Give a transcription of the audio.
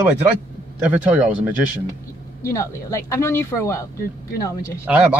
The way, did I ever tell you I was a magician? You're not, Leo. Like, I've known you for a while. You're not a magician. I am.